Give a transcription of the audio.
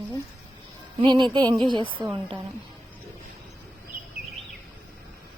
నేనైతే ఎంజాయ్ చేస్తూ ఉంటాను.